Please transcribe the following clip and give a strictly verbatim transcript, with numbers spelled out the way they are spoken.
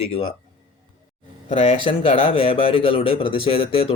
Ration കട വ്യാപാരികളുടെ പ്രതിഷേധത്തെ.